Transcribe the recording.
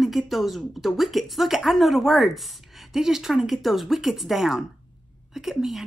To get the wickets. Look, I know the words. They're just trying to get those wickets down. Look at me. I